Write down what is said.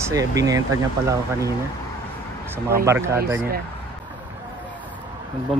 Eh, binenta niya pala ako kanina sa mga barkada niya. Ano ba?